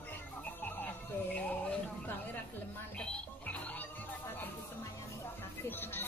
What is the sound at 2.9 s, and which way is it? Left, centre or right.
Music, left.